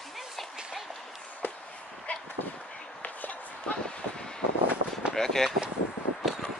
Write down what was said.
Okay.